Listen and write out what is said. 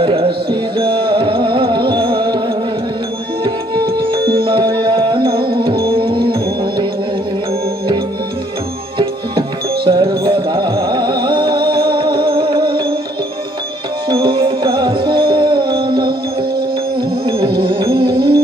Rasija Nayanam Sarvada Suprasanam.